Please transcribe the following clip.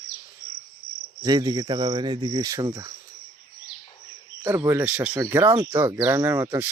যেই দিকে তাকাবেন এইদিকে সুন্দর। তার বইলে শেষ না। গ্রাম তো গ্রামের মতন।